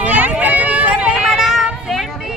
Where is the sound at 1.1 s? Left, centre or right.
Centre.